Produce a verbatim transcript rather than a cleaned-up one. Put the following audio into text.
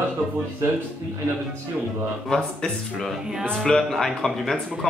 Obwohl ich selbst in einer Beziehung war. Was ist Flirten? Ja. Ist Flirten ein Kompliment zu bekommen?